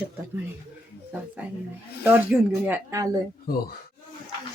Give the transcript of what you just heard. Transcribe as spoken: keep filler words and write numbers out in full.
शकता पाणी. टॉर्च घेऊन घेऊन या- आलोय. हो.